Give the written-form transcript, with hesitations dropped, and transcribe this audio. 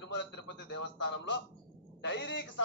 తిరుమల తిరుపతి దేవస్థానంలో డైరీకి.